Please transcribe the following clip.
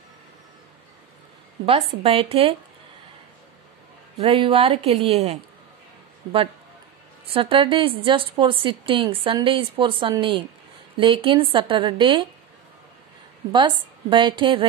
बस बैठे रविवार के लिए है। But Saturday is just for sitting, Sunday is for sunning. लेकिन सैटरडे बस बैठे।